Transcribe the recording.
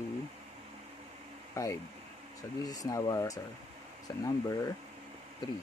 2, 5. So this is now our answer sa number 3.